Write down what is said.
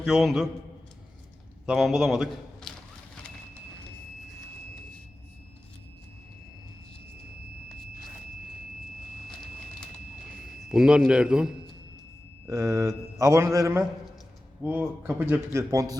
Yoğundu. Zaman bulamadık. Bunlar ne Erdoğan? Abonelerime bu kapı ceplikleri, pontiz.